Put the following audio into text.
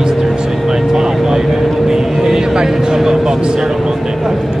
Easter, so it might be a box here on Monday.